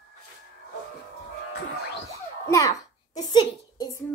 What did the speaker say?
Now, the city is